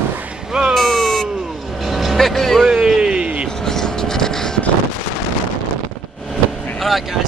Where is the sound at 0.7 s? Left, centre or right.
Centre.